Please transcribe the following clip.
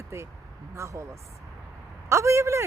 На голос. А виявляється,